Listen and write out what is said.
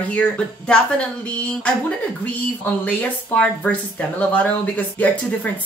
Here, but definitely I wouldn't agree on Leia's part versus Demi Lovato because they are two different